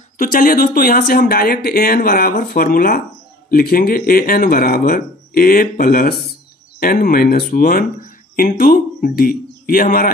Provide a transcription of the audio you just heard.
तो चलिए दोस्तों, यहाँ से हम direct A N बराबर फॉर्मूला लिखेंगे, ए एन बराबर a plus n minus 1 into d। ये हमारा।